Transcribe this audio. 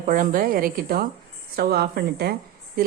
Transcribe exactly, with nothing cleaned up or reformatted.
குழம்பை இறக்கிட்டோம். Stove off பண்ணிட்டேன். இதில்.